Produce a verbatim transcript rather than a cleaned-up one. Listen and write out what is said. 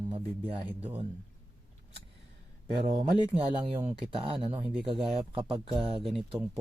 Mabibiyahe doon. Pero maliit nga lang yung kitaan, ano, hindi kagaya kapag ka ganitong.